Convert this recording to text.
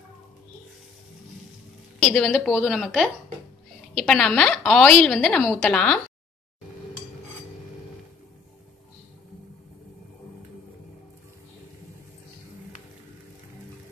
இது வந்து போதும் நமக்கு. இப்போ நம்ம ஆயில் வந்து நம்ம ஊற்றலாம்.